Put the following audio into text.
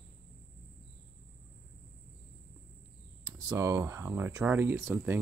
So I'm going to try to get some things.